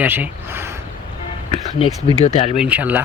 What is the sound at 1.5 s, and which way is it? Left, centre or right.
Speech, left.